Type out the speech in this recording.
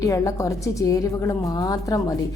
ഉള്ള കുറച്ച് ചേരുവകൾ മാത്രം മതി.